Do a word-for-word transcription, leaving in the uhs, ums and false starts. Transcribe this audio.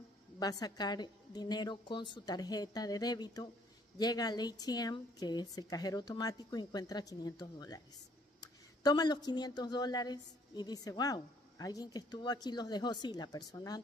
Va a sacar dinero con su tarjeta de débito, llega al A T M, que es el cajero automático, y encuentra quinientos dólares. Toma los quinientos dólares y dice, wow, alguien que estuvo aquí los dejó. Sí, la persona